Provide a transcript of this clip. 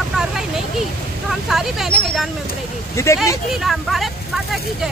कार्रवाई नहीं की तो हम सारी बहनें मैदान में उतरेगी। जय श्री राम, भारत माता की जय।